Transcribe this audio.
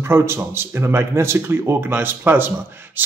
Protons in a magnetically organized plasma.